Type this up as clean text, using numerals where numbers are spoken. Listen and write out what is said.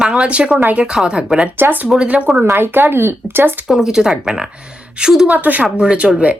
বাংলাদেশের কোনো নায়িকার খাওয়া থাকবে না, জাস্ট বলে দিলাম, কোনো নায়িকার জাস্ট কোনো কিছু থাকবে না, শুধুমাত্র শাবনূরে চলবে।